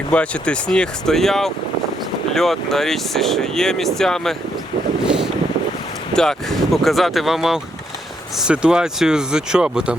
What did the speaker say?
Як бачите, сніг стояв, льод на річці ще є місцями. Так, показати вам мав ситуацію з чоботами.